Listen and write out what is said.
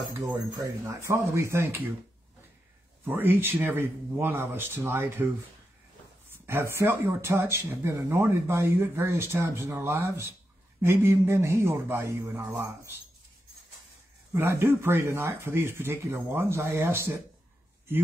The glory and pray tonight. Father, we thank you for each and every one of us tonight who have felt your touch, have been anointed by you at various times in our lives, maybe even been healed by you in our lives. But I do pray tonight for these particular ones. I ask that you